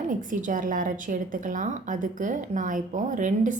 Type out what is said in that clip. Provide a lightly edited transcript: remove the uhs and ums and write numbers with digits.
Mixie ஜாரில் அரைச்சி எடுத்துக்கலாம். அதுக்கு நான் இப்போது 2